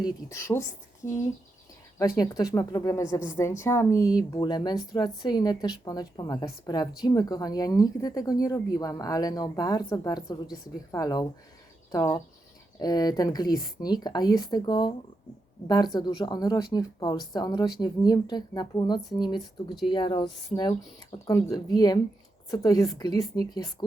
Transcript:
I trzustki. Właśnie jak ktoś ma problemy ze wzdęciami, bóle menstruacyjne, też ponoć pomaga. Sprawdzimy, kochani, ja nigdy tego nie robiłam, ale no bardzo, bardzo ludzie sobie chwalą to ten glistnik, a jest tego bardzo dużo. On rośnie w Polsce, on rośnie w Niemczech, na północy Niemiec, tu gdzie ja rosnę. Odkąd wiem, co to jest glistnik, ja